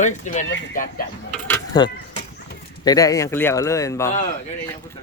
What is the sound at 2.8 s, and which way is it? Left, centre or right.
Speech, centre.